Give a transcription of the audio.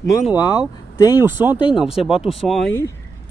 Manual, tem o som, tem não. Você bota o som aí.